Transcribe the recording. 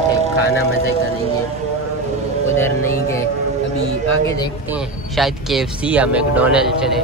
खाना मज़े का नहीं है तो उधर नहीं गए। अभी आगे देखते हैं, शायद KFC या मैकडोनल्ड चले।